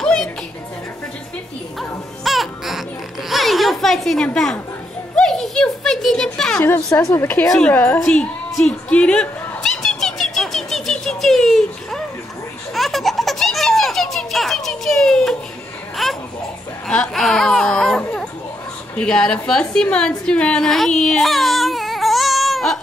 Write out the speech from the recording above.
What are you fussing about? What are you fussing about? She's obsessed with the camera. Cheek, cheek, cheek, get up. Cheek, cheek, cheek, cheek, cheek, cheek, cheek, cheek, cheek, cheek. Cheek, cheek, cheek, cheek, cheek, cheek, cheek, cheek. Uh-oh. We got a fussy monster on our hands.